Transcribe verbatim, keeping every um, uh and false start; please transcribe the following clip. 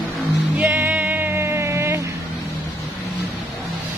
Yeay.